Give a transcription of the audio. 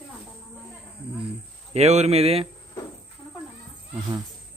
ఏ ఊరు మీది? ఆహా.